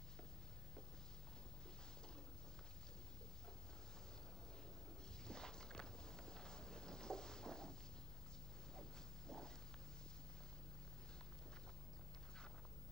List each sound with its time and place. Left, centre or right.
5.2 s walk: centre
9.3 s walk: centre